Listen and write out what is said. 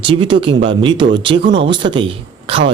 জীবিত কিংবা মৃত যে কোনো অবস্থাতেই খাওয়া।